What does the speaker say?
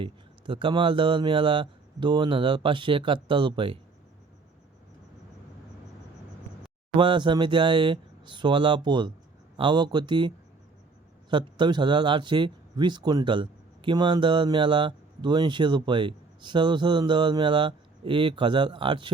तर कमाल दर मिळाला 2571 रुपये. बाजार समिती आहे सोलापूर. आवक होती 27,820 क्विंटल. किमान दर मिळाला 200 रुपये. सर्वसाधारण दर मिळाला 1800.